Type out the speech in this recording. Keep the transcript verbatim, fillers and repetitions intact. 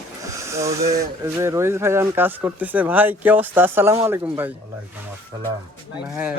তো যে এই যে রইস ভাইজান কাজ করতেছে। ভাই, কি অবস্থা? আসসালামু আলাইকুম ভাই। ওয়ালাইকুম আসসালাম। হ্যাঁ।